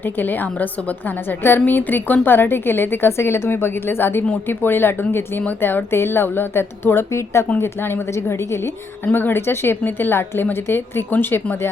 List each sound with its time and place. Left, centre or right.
0.0 s a woman's voice: left
7.6 s a woman's voice: left
9.1 s a woman's voice: left